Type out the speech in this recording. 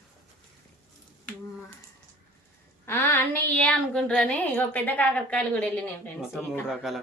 అన్నీ ఏ అనుకుంటారని ఇగో పెద్ద కాకరకాయలు కూడా వెళ్ళినాయి ఫ్రెండ్స్. మొత్తం మూడు రకాల.